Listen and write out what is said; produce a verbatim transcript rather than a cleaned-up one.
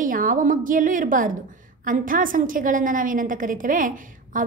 ಯಾವ ಮಗ್ಗಿಯಲ್ಲೂ ಇರಬಾರ್ದು. ಅಂಥ ಸಂಖ್ಯೆಗಳನ್ನು ನಾವೇನಂತ ಕರಿತೇವೆ?